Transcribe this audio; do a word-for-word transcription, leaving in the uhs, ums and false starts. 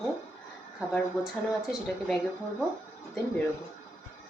খাবার গোছানো আছে, সেটাকে ব্যাগে ভরবো, দেন বেরোবো।